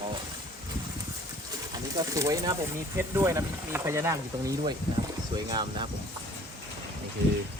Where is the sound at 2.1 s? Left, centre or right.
Centre.